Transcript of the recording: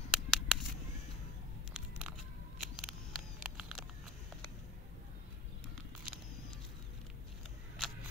(no speech)